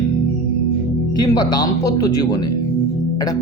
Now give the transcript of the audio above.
কিংবা দাম্পত্য জীবনে একটা।